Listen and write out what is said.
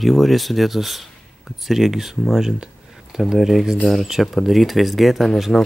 Įvarės sudėtos, kad sriegį sumažint. Tada reiks dar čia padaryt wastegate'ą, nežinau.